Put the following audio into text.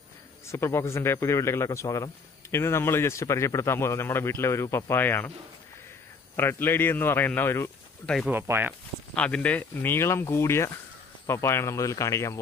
Super ബോക്സസിന്റെ പുതിയ വീട്ടിലേക്കെല്ലാവർക്കും സ്വാഗതം. ഇന്ന് നമ്മൾ ജസ്റ്റ് പരിചയപ്പെടുത്താൻ പോകുന്നത് നമ്മുടെ വീട്ടിലെ ഒരു പപ്പായയാണ്. റെഡ് ലേഡി എന്ന് പറയുന്ന ഒരു ടൈപ്പ് പപ്പായ. അതിന്റെ നീളം കൂടിയ പപ്പായാണ് നമ്മളിതിൽ കാണിക്കാൻ പോകുന്നത്.